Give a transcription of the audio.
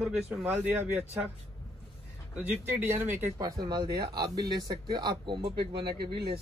को इसमें माल दिया अभी अच्छा, तो जितनी डिजाइन में एक एक पार्सल माल दिया, आप भी ले सकते हो, आप कॉम्बो पैक बना के भी ले।